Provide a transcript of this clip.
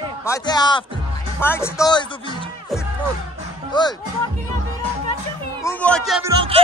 Vai ter after. Parte 2 do vídeo. Se for. Oi. O Boquinha virou um cachorrinho. O Boquinha virou um